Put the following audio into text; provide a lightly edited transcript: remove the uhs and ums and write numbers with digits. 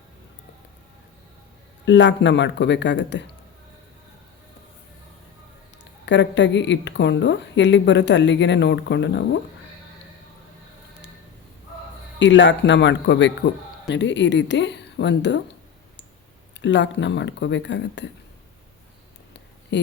ಲಾಕ್ನ ಮಾಡ್ಕೋಬೇಕಾಗತ್ತೆ. ಕರೆಕ್ಟಾಗಿ ಇಟ್ಕೊಂಡು ಎಲ್ಲಿಗೆ ಬರುತ್ತೆ ಅಲ್ಲಿಗೆ ನೋಡಿಕೊಂಡು ನಾವು ಈ ಲಾಕ್ನ ಮಾಡ್ಕೋಬೇಕು. ನೋಡಿ, ಈ ರೀತಿ ಒಂದು ಲಾಕ್ನ ಮಾಡ್ಕೋಬೇಕಾಗತ್ತೆ.